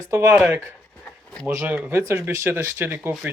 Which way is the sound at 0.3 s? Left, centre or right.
Right.